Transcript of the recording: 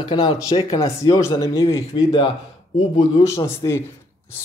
Kanal, čeka nas još zanimljivijih videa u budućnosti.